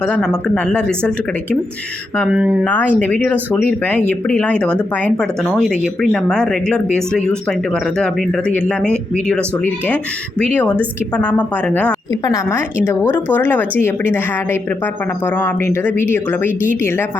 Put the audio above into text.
அப்போ தான் நமக்கு நல்ல ரிசல்ட் கிடைக்கும். நான் இந்த வீடியோவில் சொல்லியிருப்பேன் எப்படிலாம் இதை வந்து பயன்படுத்தணும், இதை எப்படி நம்ம ரெகுலர் பேஸில் யூஸ் பண்ணிட்டு வர்றது அப்படின்றது எல்லாமே வீடியோவில் சொல்லியிருக்கேன். வீடியோ வந்து ஸ்கிப் பண்ணாமல் பாருங்கள். இப்போ நாம் இந்த ஒரு பொருளை வச்சு எப்படி இந்த hair dye prepare பண்ண போகிறோம் அப்படின்றத வீடியோக்குள்ளே போய் டீட்டெயிலாக.